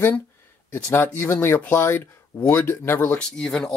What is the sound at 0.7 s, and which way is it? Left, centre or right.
Speech, left.